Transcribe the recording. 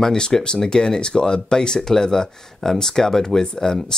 Manuscripts, and again it's got a basic leather scabbard with